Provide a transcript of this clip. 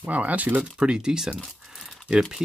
Wow, it actually looks pretty decent. It appears.